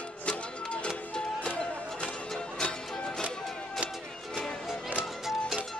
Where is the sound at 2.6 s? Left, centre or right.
Centre.